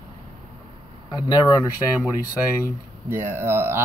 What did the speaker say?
I'd never understand what he's saying. Yeah.